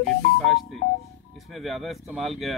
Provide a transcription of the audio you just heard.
अगेती काश्त थी, इसमें ज़्यादा इस्तेमाल गया।